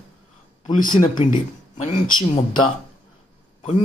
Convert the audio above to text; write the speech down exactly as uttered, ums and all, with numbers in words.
పులిసిన పిండి మంచి ముద్ద.